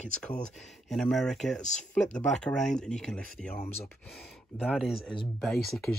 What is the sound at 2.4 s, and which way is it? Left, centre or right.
Speech, centre.